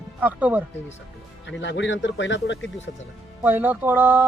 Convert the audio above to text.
October. 23 October. आणि लागवडीनंतर पहिला तोडा किती दिवसात झाला? पहिला तोडा.